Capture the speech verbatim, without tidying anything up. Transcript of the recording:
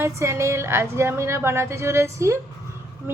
Channel. আজকে আমি না বানাতে চলেছি।